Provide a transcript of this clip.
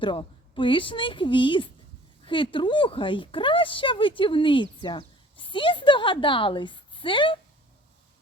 Пишний хвіст, хитруха й краща витівниця. Всі здогадались, це